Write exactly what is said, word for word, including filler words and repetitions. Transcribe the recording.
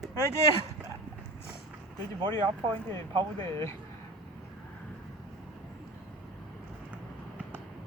돼지! 돼지 머리 아파. 이제 바보 돼.